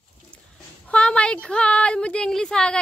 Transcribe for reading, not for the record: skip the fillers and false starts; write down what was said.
Oh my God, मुझे English आ गई।